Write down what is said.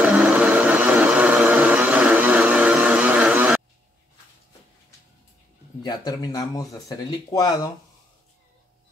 Ya terminamos de hacer el licuado.